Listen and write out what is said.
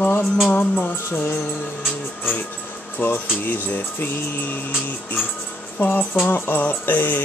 Mama say H for fees and fee, far from a.